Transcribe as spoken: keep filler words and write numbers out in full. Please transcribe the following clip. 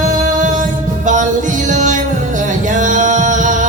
ยฝันลีเลยเมื่อยา